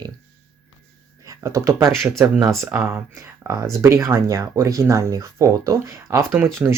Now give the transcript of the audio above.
Тобто, перше, це в нас зберігання оригінальних фото, автоматичний.